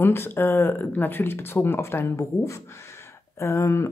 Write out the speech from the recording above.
Und natürlich bezogen auf deinen Beruf.